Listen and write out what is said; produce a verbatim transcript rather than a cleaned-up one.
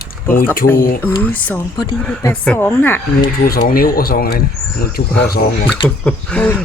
งูชู อุ้ยสองพอดีเลยแปดสองน่ะ งูชูสองนิ้วโอ้สองอะไรนะงูชูคอสองเหรอ งู